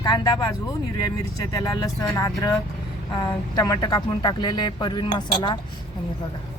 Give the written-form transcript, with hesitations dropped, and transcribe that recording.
कांदा भाजून हिरव्या मिरच्या, त्याला लसण, अद्रक, टमाटर कापून टाकलेले, परवीन मसाला. आणि बघा.